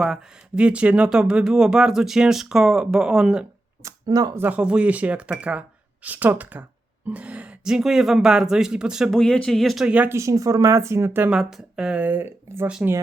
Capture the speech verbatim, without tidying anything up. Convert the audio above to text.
Wiecie, no to by było bardzo ciężko, bo on no, zachowuje się jak taka szczotka. Dziękuję Wam bardzo. Jeśli potrzebujecie jeszcze jakichś informacji na temat e, właśnie.